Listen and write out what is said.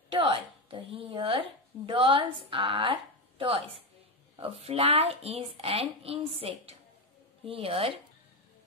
Toy. So here dolls are toys. A fly is an insect. Here.